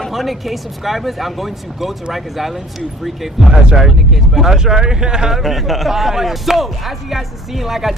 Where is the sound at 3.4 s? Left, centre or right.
Centre.